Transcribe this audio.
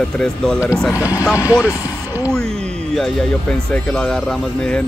$3 acá. Tambores. Uy, ay, ay, yo pensé que lo agarramos, mi gente.